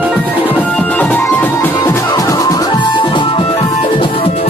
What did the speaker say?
(no speech)